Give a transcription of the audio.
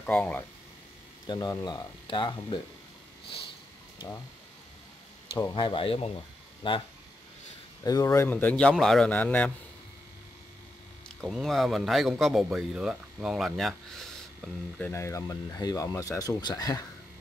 Con lại, cho nên là cá không được. Đó, thường 27 đó mọi người. Nè, Ivory mình tuyển giống lại rồi nè anh em. Cũng mình thấy cũng có bầu bì rồi đó, ngon lành nha. Mình kỳ này là mình hy vọng là sẽ suôn sẻ.